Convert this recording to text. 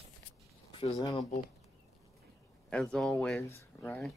Presentable, as always, right?